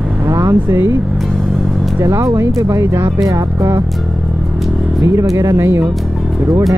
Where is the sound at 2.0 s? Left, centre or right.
Right.